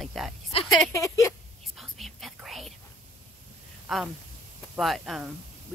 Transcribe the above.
Like that. He's supposed to be in 5th grade. But we